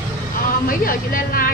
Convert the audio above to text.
Mấy giờ chị lên live?